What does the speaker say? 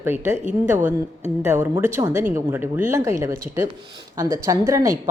போயிட்டு இந்த ஒரு முடிச்சை வந்து நீங்கள் உங்களுடைய உள்ளங்கையில் வச்சுட்டு அந்த சந்திரனை.